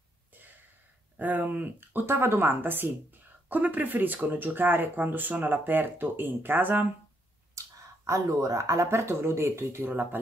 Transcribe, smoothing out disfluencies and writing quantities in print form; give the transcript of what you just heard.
Ottava domanda, sì. Come preferiscono giocare quando sono all'aperto e in casa? Allora, all'aperto ve l'ho detto, io tiro la